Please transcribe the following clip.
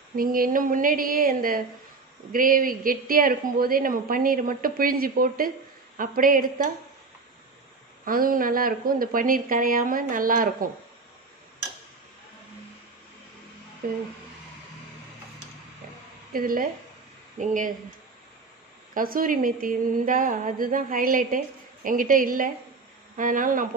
நீங்கள் இன்னும் முன்னாடியே அந்த கிரேவி கெட்டியாக இருக்கும்போதே நம்ம பன்னீரை மட்டும் பிழிஞ்சு போட்டு அப்படியே எடுத்தால் அதுவும் நல்லாயிருக்கும். இந்த பன்னீர் கரையாமல் நல்லாயிருக்கும். இதில் நீங்கள் கசூரி மேத்தி இருந்தால் அதுதான் ஹைலைட்டே. என்கிட்ட இல்லை, அதனால் நான்.